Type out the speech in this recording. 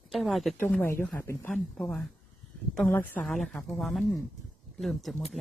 แต่ว่าจะจ่งไว้อยู่ค่ะ เป็นพันธุ์ เพราะว่าต้องรักษาแหละค่ะ เพราะว่ามันเริ่มจะหมดแล้ว